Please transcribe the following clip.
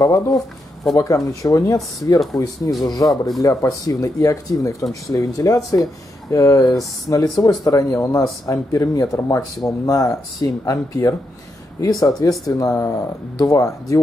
Проводов. По бокам ничего нет. Сверху и снизу жабры для пассивной и активной, в том числе, вентиляции. На лицевой стороне у нас амперметр максимум на 7 ампер. И, соответственно, два диода.